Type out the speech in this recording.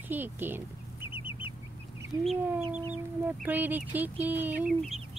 Chicken. Yeah, the pretty chicken.